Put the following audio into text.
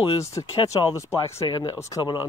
Is to catch all this black sand that was coming on.